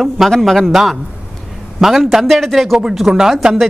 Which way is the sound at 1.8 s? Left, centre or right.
Centre.